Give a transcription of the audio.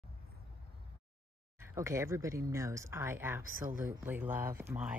Okay, everybody knows I absolutely love my